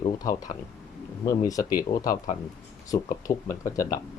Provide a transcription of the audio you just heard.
รู้เท่าทัน เมื่อมีสติรู้เท่าทัน สุขกับทุกข์มันก็จะดับไป